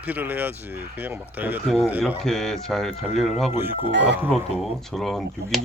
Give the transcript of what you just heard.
피를 해야지 그냥 막 달겨들면 여하튼 되나? 이렇게 잘 관리를 하고 있고 앞으로도 저런 유기.